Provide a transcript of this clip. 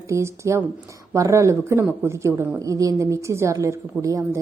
டேஸ்டியாக வர்ற அளவுக்கு நம்ம கொதிக்க விடணும். இது இந்த மிக்சி ஜாரில் இருக்கக்கூடிய அந்த